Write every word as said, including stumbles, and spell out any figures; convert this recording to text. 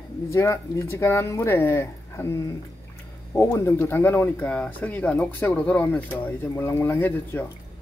미지근한, 미지근한 물에 한 오 분 정도 담가 놓으니까 석이가 녹색으로 돌아오면서 이제 몰랑몰랑해졌죠.